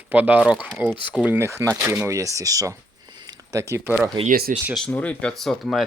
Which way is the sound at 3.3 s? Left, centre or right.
Right.